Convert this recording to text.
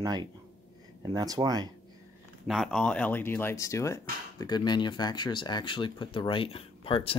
Night. And that's why not all LED lights do it. The good manufacturers actually put the right parts